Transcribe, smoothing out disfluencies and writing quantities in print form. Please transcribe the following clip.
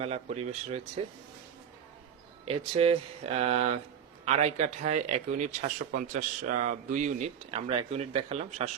মেলা পরিবেশ রয়েছে। এ হচ্ছে 2.5 কাঠায় 1 ইউনিট 750, 2 ইউনিট। আমরা 1 ইউনিট দেখালাম, 700।